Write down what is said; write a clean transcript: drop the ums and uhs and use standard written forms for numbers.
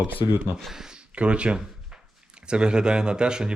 Абсолютно. Коротше, це виглядає на те, що ніби.